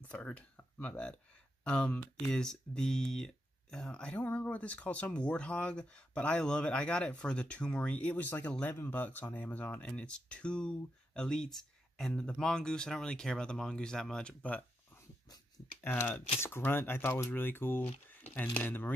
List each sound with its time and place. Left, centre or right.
0.1 s speech: centre
15.8 s speech: left